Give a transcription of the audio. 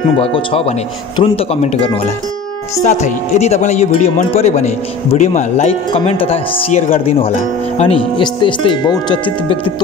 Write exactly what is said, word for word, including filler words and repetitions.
भएको छ भने तुरन्त कमेन्ट गर्नुहोला। साथै यदि तपाईलाई यो भिडियो मन पर्यो भने भिडियोमा लाइक, कमेन्ट तथा सेयर गरिदिनु होला। अनि यस्तै यस्तै बहुचर्चित व्यक्तित्व।